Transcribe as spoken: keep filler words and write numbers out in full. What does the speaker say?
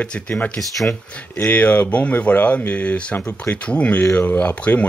C'était ma question. Et euh, bon, mais voilà, mais c'est à peu près tout. Mais euh, après, moi.